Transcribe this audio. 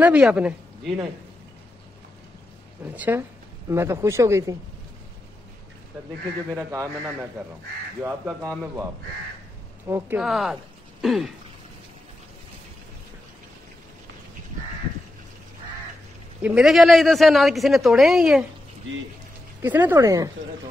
ना भी आपने? जी नहीं। अच्छा, मैं तो खुश हो गई थी। सर देखिए, जो मेरा काम है ना मैं कर रहा हूँ, जो आपका काम है वो आपका। ओके। ये मेरे ख्याल है इधर से अनार किसी ने तोड़े हैं ये? जी। किसने तोड़े हैं?